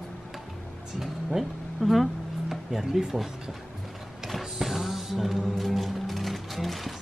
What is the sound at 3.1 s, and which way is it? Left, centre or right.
Speech, centre.